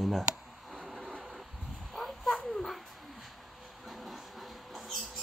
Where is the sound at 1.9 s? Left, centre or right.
Centre.